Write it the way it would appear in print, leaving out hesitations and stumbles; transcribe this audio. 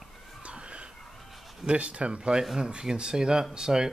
This template, I don't know if you can see that, so